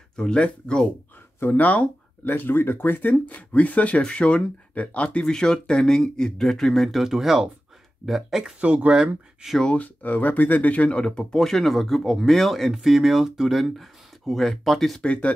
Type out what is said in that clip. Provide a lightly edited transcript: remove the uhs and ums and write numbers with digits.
So let's go. So now, let's read the question. Research has shown that artificial tanning is detrimental to health. The exogram shows a representation of the proportion of a group of male and female students who have participated